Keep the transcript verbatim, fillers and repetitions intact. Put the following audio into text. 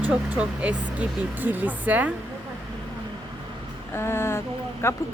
Çok çok eski bir kilise. Ee, kapı.